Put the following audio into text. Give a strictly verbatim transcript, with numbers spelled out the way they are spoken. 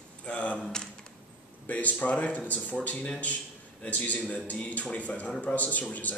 Um, based product, and it's a fourteen inch, and it's using the D twenty-five hundred processor, which is